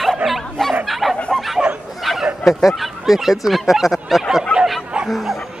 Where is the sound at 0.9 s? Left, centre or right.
Centre.